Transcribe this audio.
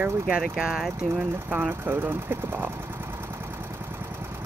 We got a guy doing the final coat on pickleball.